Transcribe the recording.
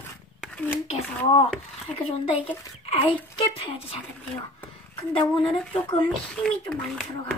님께서 가르쳐줬는데 이게 얇게 펴야지 잘 된대요. 근데 오늘은 조금 힘이 좀 많이 들어가.